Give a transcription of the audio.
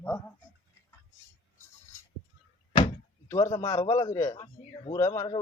তোর তো মারো বালা করে বুড়া মানুষ।